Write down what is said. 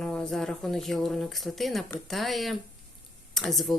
За рахунок гіалуронової кислоти напитає.